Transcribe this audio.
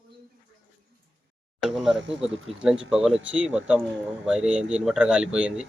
4:30కు కొద్ది ఫ్రిడ్జ్ నుంచి పొగలు వచ్చి మొత్తం వైర్ అయ్యింది, ఇన్వర్టర్ కాలిపోయింది.